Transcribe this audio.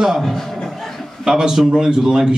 I've had some runnings with the Lancashire.